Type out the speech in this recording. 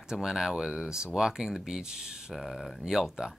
To when I was walking the beach in Yalta.